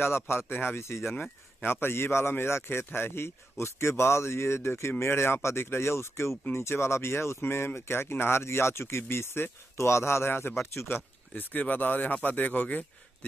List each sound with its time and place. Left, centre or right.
0.0 s speech: left
0.5 s speech: left
0.7 s a man's voice: left
1.6 s a man's voice: left
10.7 s a man's voice: left
11.3 s speech: left